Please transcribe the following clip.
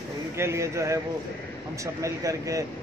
तो उनके लिए जो है वो हम सब मिल करके।